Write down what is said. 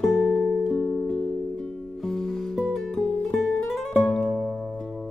(no speech)